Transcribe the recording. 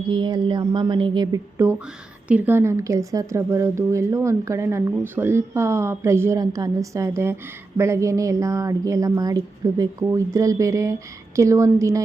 ಅಲ್ಲಿ ಅಮ್ಮ ಮನೆಗೆ ಬಿಟ್ಟು ತಿರ್ಗಾ ನಾನು ಕೆಲಸ ಹತ್ರ ಬರೋದು ಎಲ್ಲೋ ಒಂದು ಕಡೆ ನನಗೂ ಸ್ವಲ್ಪ ಪ್ರೆಷರ್ ಅಂತ ಅನ್ನಿಸ್ತಾ ಇದೆ. ಬೆಳಗ್ಗೆನೇ ಎಲ್ಲ ಅಡುಗೆ ಎಲ್ಲ ಮಾಡಿಟ್ಬಿಡಬೇಕು. ಇದ್ರಲ್ಲಿ ಬೇರೆ ಕೆಲವೊಂದು ದಿನ.